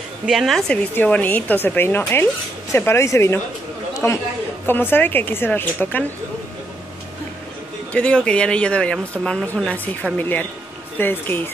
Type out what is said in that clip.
Diana se vistió bonito, se peinó. Él se paró y se vino. Como sabe que aquí se las retocan. Yo digo que Diana y yo deberíamos tomarnos una así familiar. ¿Ustedes qué dicen?